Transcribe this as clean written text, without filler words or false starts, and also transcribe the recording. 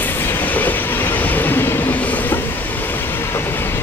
(no speech)